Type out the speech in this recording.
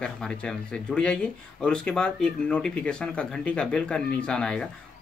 हमारे चैनल से जुड़ जाइए और उसके बाद एक नोटिफिकेशन का घंटी का बेल का निशान आएगा।